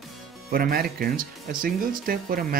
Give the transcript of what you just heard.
For Americans, a single step for a man.